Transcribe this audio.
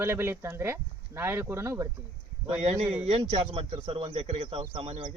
Available ಇತ್ತಂದ್ರೆ ನಾಯರು ಕೂಡ ಬರ್ತೀವಿ. ಎಣ್ಣೆ ಏನ್ ಚಾರ್ಜ್ ಮಾಡ್ತೀರಾ ಸರ್ ಒಂದ್ ಎಕರೆಗೆ ತಾವು ಸಾಮಾನ್ಯವಾಗಿ?